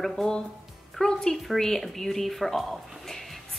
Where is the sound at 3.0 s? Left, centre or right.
Centre.